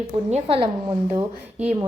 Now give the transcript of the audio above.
పుణ్యఫలము ముందు ఈ.